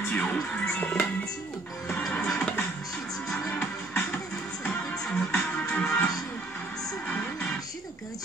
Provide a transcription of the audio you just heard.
9。畅享1075，这里是老式汽车，跟大家一起来分享的音乐主题是献给老师的歌曲。